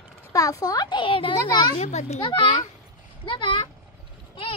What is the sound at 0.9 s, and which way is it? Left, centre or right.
A child's voice, left.